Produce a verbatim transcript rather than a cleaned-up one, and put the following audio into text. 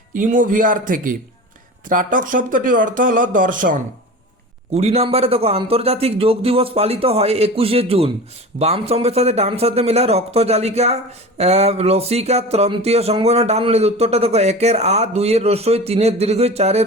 ইমোভিয়ার থেকে। ত্রাটক শব্দটির অর্থ হলো দর্শন। কুড়ি নম্বরে দেখো, আন্তর্জাতিক যোগ দিবস পালিত হয় একুশে জুন। বাম স্তম্ভের সাথে ডান সাথে মেলা রক্তজালিকা, লসিকা, তন্ত্রীয় সংবহন, ডান। উত্তরটা দেখো, একের আ, দুইয়ের রসই, তিনের দীর্ঘই, চারের।